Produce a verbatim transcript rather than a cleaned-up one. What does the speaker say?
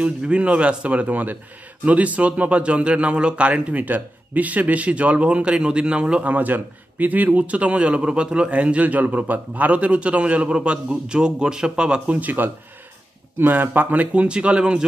বিভিন্নভাবে আসতে পারে তোমাদের। নদীর স্রোত মাপার যন্ত্রের নাম হলো কারেন্ট মিটার। বিশ্বে বেশি জল বহনকারী নদীর নাম হলো আমাজন। পৃথিবীর উচ্চতম জলপ্রপাত হলো অ্যাঞ্জেল জলপ্রপাত। ভারতের উচ্চতম জলপ্রপাত যোগ, গোটসপ্পা বা কুঞ্চিকল, মানে কুঞ্চিকল এবং।